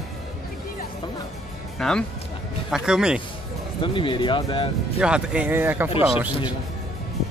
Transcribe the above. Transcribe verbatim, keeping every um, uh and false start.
Nem? Akkor mi? Nem Nymeria, de Jó, hát én, én nekem fogalmam sincs.